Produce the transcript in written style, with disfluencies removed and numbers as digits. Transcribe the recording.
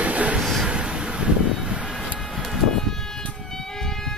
Yes.